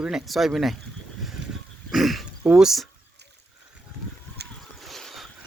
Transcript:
नाही, सोयाबीन आहे, ऊस.